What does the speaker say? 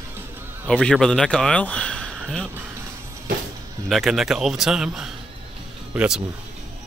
Over here by the NECA aisle. Yep. NECA, NECA all the time. We got some